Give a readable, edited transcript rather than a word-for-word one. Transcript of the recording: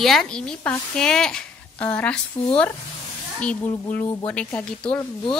Kemudian ini pakai rasfur, nih bulu-bulu boneka gitu lembut.